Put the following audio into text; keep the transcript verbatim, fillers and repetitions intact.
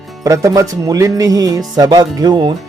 प्रथमच मुलींनीही सहभाग घेऊन.